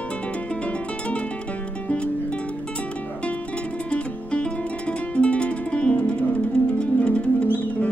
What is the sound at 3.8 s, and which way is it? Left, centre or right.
Music, left.